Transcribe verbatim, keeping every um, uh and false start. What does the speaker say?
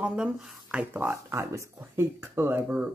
On them. I thought I was quite clever.